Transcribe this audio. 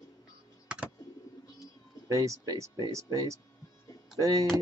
Base, base, base, base, base.